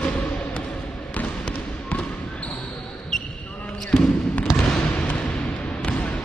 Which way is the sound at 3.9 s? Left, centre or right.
Centre.